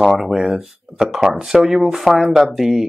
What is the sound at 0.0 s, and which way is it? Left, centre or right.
Speech, centre.